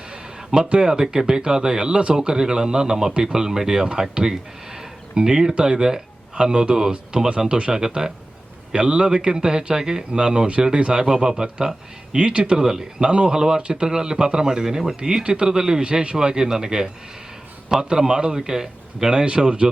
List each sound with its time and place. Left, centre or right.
0.1 s a man's voice: right
11.1 s speech: centre
11.4 s a man's voice: right